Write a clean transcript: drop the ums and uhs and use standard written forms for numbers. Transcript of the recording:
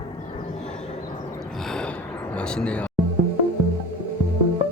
아, 멋있네요.